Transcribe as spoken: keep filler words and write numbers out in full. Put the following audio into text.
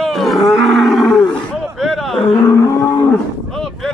Vamos, fiera. Vamos, fiera.